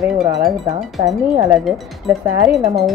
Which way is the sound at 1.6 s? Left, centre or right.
Centre.